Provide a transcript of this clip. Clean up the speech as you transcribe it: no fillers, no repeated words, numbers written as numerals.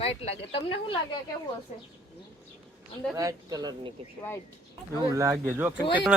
White લાગે. તમને શું લાગે, કેવું હશે અંદર? વ્હાઈટ કલરની કે. વ્હાઈટ. એવું લાગે જો, કેમ કે.